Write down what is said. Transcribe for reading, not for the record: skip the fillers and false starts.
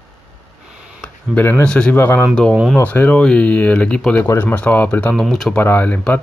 Belenenses iba ganando 1-0 y el equipo de Quaresma estaba apretando mucho para el empate.